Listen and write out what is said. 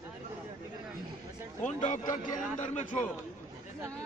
कौन डॉक्टर के अंडर में छो?